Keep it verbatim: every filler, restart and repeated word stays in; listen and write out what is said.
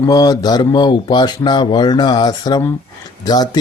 ધર્મ, ઉપાસના, વર્ણ, આશ્રમ, જાતિ.